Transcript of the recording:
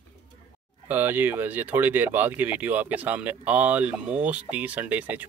जी बस ये थोड़ी देर बाद की वीडियो आपके सामने। ऑलमोस्ट 30 अंडे इसने।